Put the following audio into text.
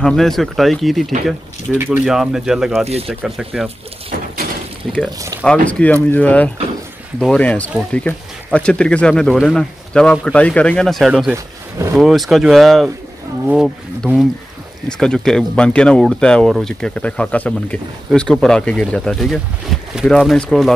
हमने इसको कटाई की थी, ठीक है, बिल्कुल यहाँ हमने जेल लगा दी है, चेक कर सकते हैं आप, ठीक है। अब इसकी हम जो है धो रहे हैं इसको, ठीक है, अच्छे तरीके से आपने धो लेना। जब आप कटाई करेंगे ना साइडों से तो इसका जो है वो धूम इसका जो बन के ना उड़ता है और वो जो क्या कहते हैं खाका सा बन के, तो इसके ऊपर आके गिर जाता है, ठीक है। तो फिर आपने इसको।